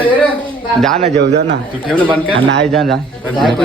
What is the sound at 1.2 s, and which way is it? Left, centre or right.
Speech, right.